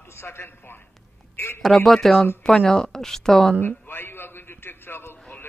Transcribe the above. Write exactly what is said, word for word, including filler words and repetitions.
работы, он понял, что он